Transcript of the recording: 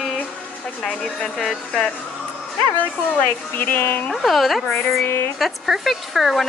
Like 90s vintage, but yeah, really cool, like beading, Oh, embroidery. That's perfect for one